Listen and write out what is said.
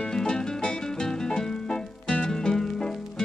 (no speech)